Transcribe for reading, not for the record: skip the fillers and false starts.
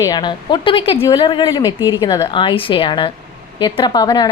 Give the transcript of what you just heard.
ഒട്ടുമിക്ക ജ്വല്ലറികളിലും എത്തിയിരിക്കുന്നത് ആയിഷയാണ്. എത്ര പവനാണ്?